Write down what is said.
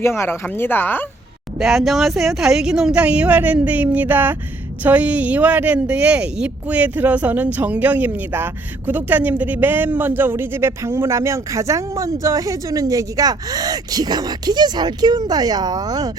구경하러 갑니다. 네, 안녕하세요. 다육이 농장 이화랜드입니다. 저희 이화랜드의 입구에 들어서는 전경입니다. 구독자님들이 맨 먼저 우리 집에 방문하면 가장 먼저 해주는 얘기가 기가 막히게 잘 키운다, 야.